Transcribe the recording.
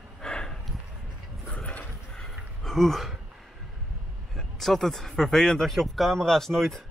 Oeh. Het is altijd vervelend dat je op camera's nooit